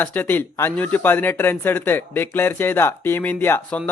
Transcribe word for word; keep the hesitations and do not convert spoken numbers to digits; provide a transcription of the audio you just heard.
നഷ്ടത്തിൽ അഞ്ഞൂറ്റി പതിനെട്ട് റൺസ് എടുത്ത് ഡിക്ലെയർ ചെയ്ത ടീം ഇന്ത്യ സ്വന്തം.